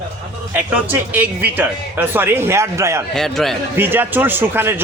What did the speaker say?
একটা হচ্ছে egg beater, sorry, hair dryer. Hair dryer. ভিজা চুল শুকানোর।